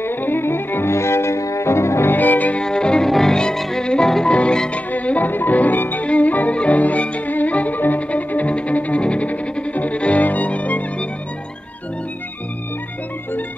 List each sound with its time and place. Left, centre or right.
0.0 s music: left
0.9 s cello: left
2.1 s music: left
2.6 s music: centre
3.1 s music: centre
3.8 s music: centre; by 6.0 s left
6.0 s violin: left